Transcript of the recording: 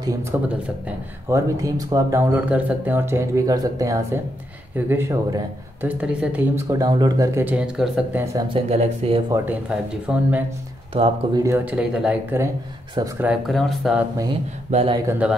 Themes को बदल सकते हैं। और भी थीम्स को आप डाउनलोड कर सकते हैं और चेंज भी कर सकते हैं यहाँ से, क्योंकि शो हो रहे हैं। तो इस तरीके से थीम्स को डाउनलोड करके चेंज कर सकते हैं Samsung Galaxy A14 5G phone में। तो आपको वीडियो अच्छी लगी तो लाइक करें, सब्सक्राइब करें और साथ में ही बेल आइकन दबाएं।